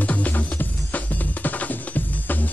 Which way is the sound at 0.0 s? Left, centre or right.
Left.